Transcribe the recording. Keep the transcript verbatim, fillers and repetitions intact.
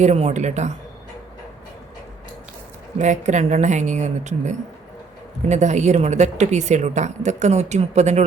ഈ ഒരു മോഡൽ കേട്ടോ. ബ്ലാക്ക് രണ്ടെണ്ണം ഹാങ്ങിങ് വന്നിട്ടുണ്ട്. പിന്നെ ഇതാ ഈ ഒരു മോഡൽ, ഇതൊറ്റ പീസേ ഉള്ളൂ കേട്ടോ. ഇതൊക്കെ നൂറ്റി മുപ്പതിന്റെ.